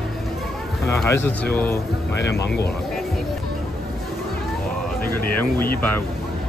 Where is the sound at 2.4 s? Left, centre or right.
Left.